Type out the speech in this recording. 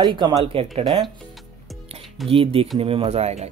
ही कमाल के एक्टर हैं, ये देखने में मज़ा आएगा।